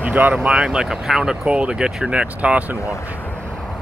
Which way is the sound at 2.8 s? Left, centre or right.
Left.